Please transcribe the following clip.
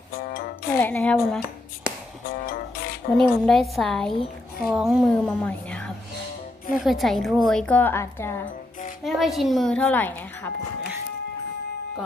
นั่นแหละนะครับผมนะ วันนี้ผมได้สายคล้องมือมาใหม่นะครับ ไม่เคยใส่โรยก็อาจจะ ไม่ค่อยชินมือเท่าไหร่นะครับผมนะ